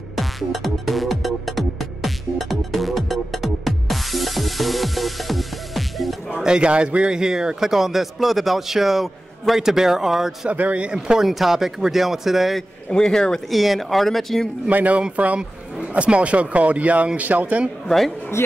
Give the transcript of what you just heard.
Hey guys, we are here. Click on this Below the Belt show, Right to Bear Arts, a very important topic we're dealing with today. And we're here with Ian Artemich. You might know him from a small show called Young Shelton, right?